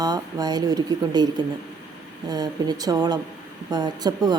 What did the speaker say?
വയൽ ഒരുക്കിക്കൊണ്ടേയിരിക്കുന്നത്. പിന്നെ ചോളം, പച്ചപ്പ്.